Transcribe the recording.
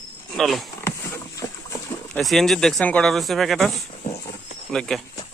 চলো, এই সিএনজি দেখছেন কটা রয়েছে প্যাকেট দেখে।